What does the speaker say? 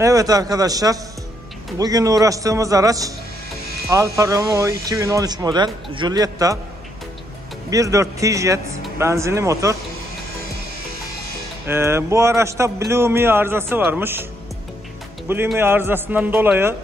Evet arkadaşlar, bugün uğraştığımız araç Alfa Romeo 2013 model Giulietta 1.4 T-Jet benzinli motor. Bu araçta Blue Me arızası varmış. Blue Me arızasından dolayı